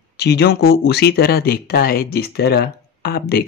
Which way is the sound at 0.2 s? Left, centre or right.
Left.